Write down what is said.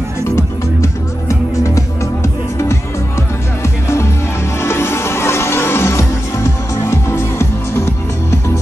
(no speech)